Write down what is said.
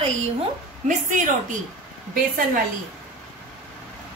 रही हूँ मिस्सी रोटी बेसन वाली।